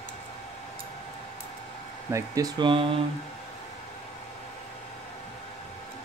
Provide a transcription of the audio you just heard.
Like this one.